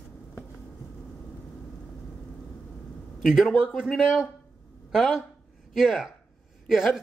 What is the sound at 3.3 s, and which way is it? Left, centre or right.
A man's voice, centre.